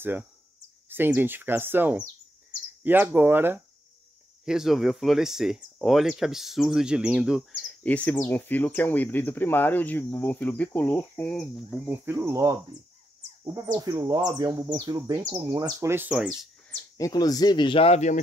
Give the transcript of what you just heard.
Sem identificação. E agora resolveu florescer. Olha que absurdo de lindo esse bubonfilo, que é um híbrido primário de bubonfilo bicolor com um bubonfilo lobby. O bubonfilo lobby é um bubonfilo bem comum nas coleções. Inclusive, já haviam me